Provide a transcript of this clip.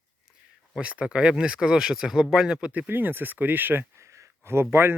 Ось така. Я б не сказав, що це глобальне потепління, це скоріше глобальне.